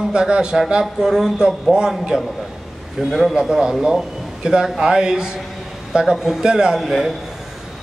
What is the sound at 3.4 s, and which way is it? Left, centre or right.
A man's voice, centre.